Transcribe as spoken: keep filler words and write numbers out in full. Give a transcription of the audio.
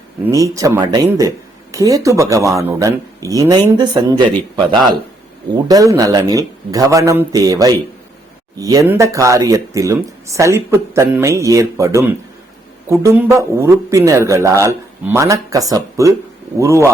நீச்சமடைந்து கேது பகவானுடன் இணைந்து சஞ்சரிப்பதால் உடல் நலனில் கவனம் தேவை. எந்த காரியத்திலும் சலிப்புத்தன்மை ஏற்படும். குடும்ப உறுப்பினர்களால் மனக்கசப்பு உருவா.